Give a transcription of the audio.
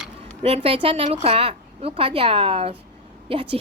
เรือนแฟชั่นนะลูกค้า ลูกค้าอย่า